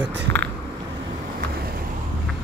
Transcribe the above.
Evet.